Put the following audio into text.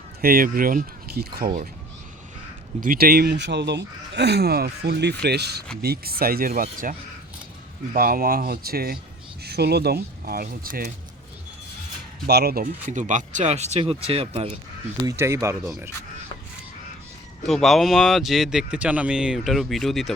হে everyone, কি খবর? দুইটাই মুসালদম, fully fresh, big সাইজের বাচ্চা। বাবা মা হচ্ছে 16 দম আর হচ্ছে 12 দম, কিন্তু বাচ্চা আসছে হচ্ছে আপনার দুইটাই 12 দমের। তো বাবা মা যে দেখতে চান, আমি ওটারও ভিডিও দিতে।